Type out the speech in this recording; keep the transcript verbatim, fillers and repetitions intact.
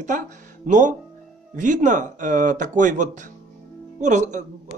Но видно э, такой вот, ну, раз,